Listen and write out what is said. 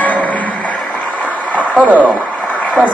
Alors,